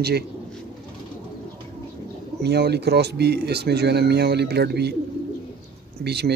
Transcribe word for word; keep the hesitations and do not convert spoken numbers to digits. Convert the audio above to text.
जी मियाँ वाली क्रॉस भी इसमें जो है ना, मियाँ वाली ब्लड भी बीच में।